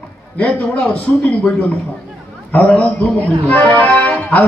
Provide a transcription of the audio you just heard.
நேற்று கூட அவர் ஷூட்டிங் போயிட்டு வந்தார், அதனால தான் தூங்க முடியல.